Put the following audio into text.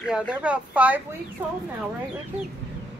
Yeah, they're about 5 weeks old now, right, Richard?